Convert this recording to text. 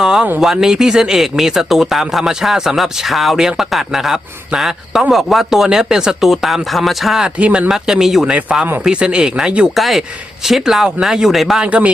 องๆวันนี้พี่เซนเอกมีศัตรูตามธรรมชาติสำหรับชาวเลี้ยงปลากัดนะครับนะต้องบอกว่าตัวนี้เป็นศัตรูตามธรรมชาติที่มันมักจะมีอยู่ในฟาร์มของพี่เซนเอกนะอยู่ใกล้ชิดเรานะอยู่ในบ้านก็มี